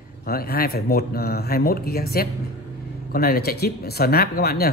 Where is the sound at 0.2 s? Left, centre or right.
Left.